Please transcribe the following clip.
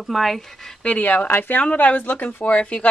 My video. I found what I was looking for. If you